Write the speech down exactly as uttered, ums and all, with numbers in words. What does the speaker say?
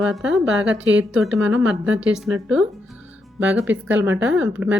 తర్వాత బాగా చేతితోటి మనం మర్దన చేసినట్టు బాగా పిసకాలన్నమాట. ఇప్పుడు.